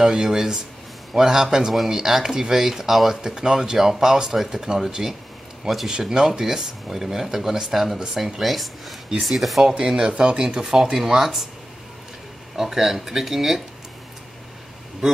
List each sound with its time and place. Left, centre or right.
0.0 s speech: centre
3.2 s speech: centre
8.4 s speech: centre
9.7 s speech: centre
12.5 s speech: centre